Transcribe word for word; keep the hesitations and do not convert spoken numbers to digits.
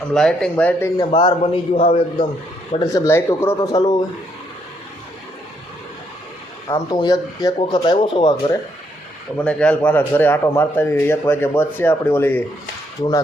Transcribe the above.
આમ lighting biting ને બહાર બની ગયું હાવ એકદમ. પટેલ સાહેબ, લાઇટો કરો તો ચાલુ હવે. આમ તો હું એક એક વખત આવ્યો છું આ ઘરે, તો મને કાલ પાછા ઘરે આંટો મારતા આવી. એક વાગે બસ છે આપણી ઓલી જૂના.